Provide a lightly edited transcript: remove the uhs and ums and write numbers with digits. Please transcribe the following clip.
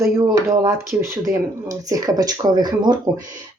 Даю до оладків сюди цих кабачкових моркву.